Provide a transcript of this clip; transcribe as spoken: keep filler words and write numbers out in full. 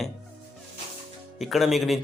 ఇక్కడ మీకు నేను.